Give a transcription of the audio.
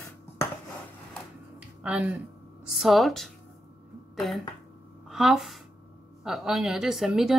And salt, then half a onion. This is a medium.